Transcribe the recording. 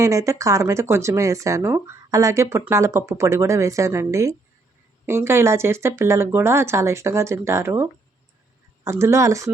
నేనైతే కారం అయితే కొంచెమే వేసాను. అలాగే పుట్నాల పప్పు పొడి కూడా వేసానండి. ఇంకా ఇలా చేస్తే పిల్లలకు కూడా చాలా ఇష్టంగా తింటారు. అందులో అలసంద.